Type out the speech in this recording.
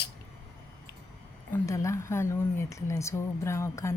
त्याला हलवून घेतलेलं आहे. सो कांदा.